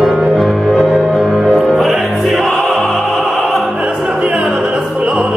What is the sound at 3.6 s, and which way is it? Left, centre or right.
Opera, centre.